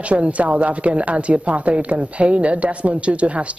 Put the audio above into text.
Veteran South African anti-apartheid campaigner Desmond Tutu has